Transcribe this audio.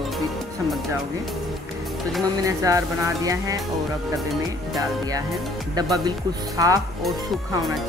भी समझ जाओगे। तो जी मम्मी ने अचार बना दिया है और अब डब्बे में डाल दिया है। डब्बा बिल्कुल साफ और सूखा होना।